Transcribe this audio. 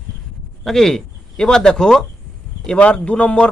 নাকি? এবার দেখো, এবার 2 নম্বর।